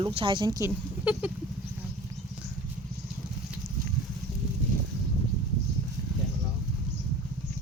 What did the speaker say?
ลูกชายฉันกิน แกงเรา